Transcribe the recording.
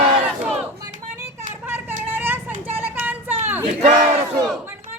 मनमानी कारभार करणाऱ्या संचालकांचा. मनमानी.